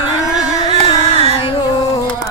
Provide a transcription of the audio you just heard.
આવ્યો.